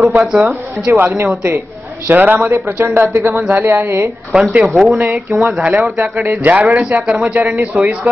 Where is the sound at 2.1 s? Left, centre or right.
Right.